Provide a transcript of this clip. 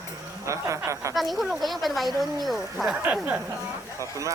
ตอนนี้คุณลุงก็ยังเป็นวัยรุ่นอยู่ค่ะ ขอบคุณมาก